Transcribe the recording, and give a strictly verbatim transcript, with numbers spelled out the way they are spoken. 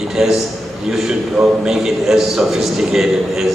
It has, you should make it as sophisticated as